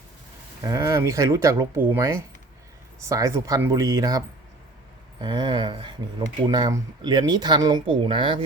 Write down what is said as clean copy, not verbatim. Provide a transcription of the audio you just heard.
มีใครรู้จักหลวงปู่ไหม สายสุพรรณบุรีนะครับ นี่หลวงปู่นามเหรียญนี้ทันหลวงปู่นะ